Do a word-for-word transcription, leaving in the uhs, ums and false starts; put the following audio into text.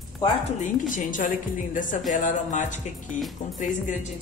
Quarto link, gente, olha que linda essa vela aromática aqui, com três ingredientes.